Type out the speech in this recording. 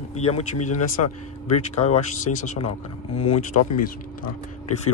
E a multimídia nessa vertical eu acho sensacional, cara. Muito top mesmo, tá? Prefiro.